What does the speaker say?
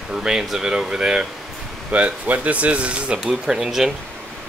Remains of it over there. But what this is, this is a blueprint engine.